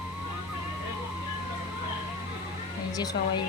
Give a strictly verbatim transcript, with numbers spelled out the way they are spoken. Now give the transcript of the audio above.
এই যে সবাই।